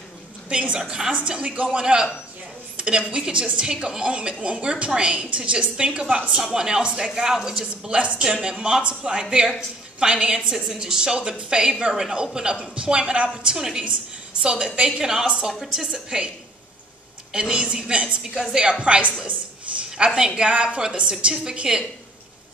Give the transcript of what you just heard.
Things are constantly going up. And if we could just take a moment when we're praying to just think about someone else, that God would just bless them and multiply their finances and just show them favor and open up employment opportunities so that they can also participate in these events, because they are priceless. I thank God for the certificate.